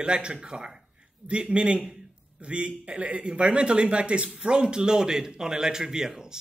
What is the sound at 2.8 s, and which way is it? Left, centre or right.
Speech, right.